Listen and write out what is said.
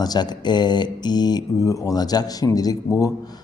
Olacak. E, I, Ü olacak. Şimdilik bu.